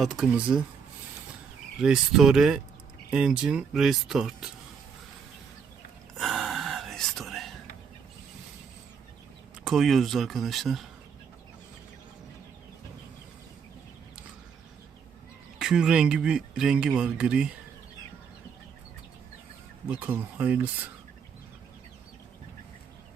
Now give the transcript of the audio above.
Atkımızı Restore Engine Restart. Restore. Koyuyoruz arkadaşlar. Kül rengi bir rengi var, gri. Bakalım hayırlısı.